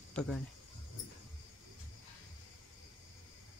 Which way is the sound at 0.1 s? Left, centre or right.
Centre.